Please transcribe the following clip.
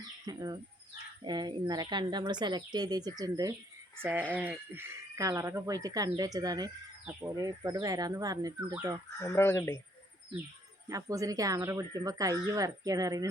ഇന്നലെ കണ്ട് നമ്മൾ സെലക്ട് ചെയ്ത് വെച്ചിട്ടുണ്ട്. കളറൊക്കെ പോയിട്ട് കണ്ടു വെച്ചതാണ്. അപ്പോൾ ഇപ്പോൾ വരാമെന്ന് പറഞ്ഞിട്ടുണ്ട് കേട്ടോ. അപ്പൂസിന് ക്യാമറ പിടിക്കുമ്പോൾ കൈ വർക്ക് ചെയ്യണം അറിയുന്നത്.